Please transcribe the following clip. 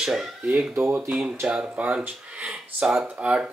1 2 3 4 5 7 8।